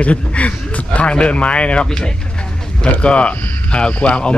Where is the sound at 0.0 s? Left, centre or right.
Left.